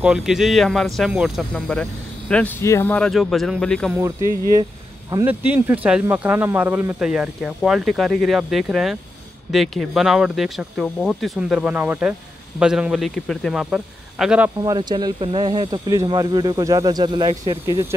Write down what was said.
Call कीजिए, ये हमारा same WhatsApp number है। फ्रेंड्स, ये हमारा जो बजरंगबली का मूर्ति है, ये हमने 3 feet size Makrana marble में तैयार किया। क्वालिटी कारीगरी आप देख रहे हैं, देखिए बनावट देख सकते हो, बहुत ही सुंदर बनावट है बजरंगबली की प्रतिमा पर। अगर आप हमारे चैनल पर नए हैं तो प्लीज़ हमारी वीडियो को ज़्यादा से ज़्यादा लाइक शेयर कीजिए।